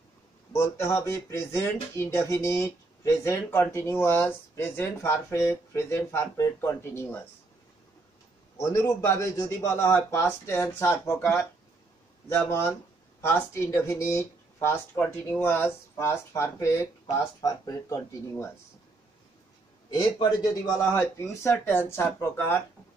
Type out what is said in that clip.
বলতে হবে present indefinite, present continuous, present perfect, present perfect continuous. অনুরূপভাবে যদি বলা হয় পাস্ট টেন্স চার প্রকার, যেমন past indefinite, past continuous, past perfect, past perfect continuous. এরপরে যদি বলা হয় ফিউচার টেন্স চার প্রকার।